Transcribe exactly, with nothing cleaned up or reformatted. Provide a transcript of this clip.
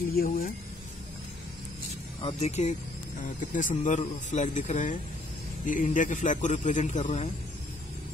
लिए हुए हैं। आप देखिए कितने सुंदर फ्लैग दिख रहे हैं। ये इंडिया के फ्लैग को रिप्रेजेंट कर रहे हैं।